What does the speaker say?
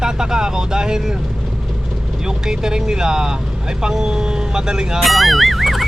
Tataka ako dahil yung catering nila ay pang madaling araw.